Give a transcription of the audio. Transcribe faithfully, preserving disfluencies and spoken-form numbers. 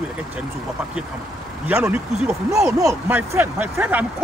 Yɛrɛ kɛ cɛ ni muso u ka papier kama yan nɔ. Ni cousine b'a fɔ: "Non, non, my friend, my friend, I'm."